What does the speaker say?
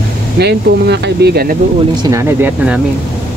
Ngayon po mga kaibigan, nag-uuling si nanay, diat na namin.